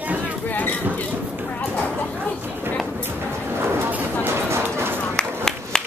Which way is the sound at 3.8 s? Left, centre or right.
Right.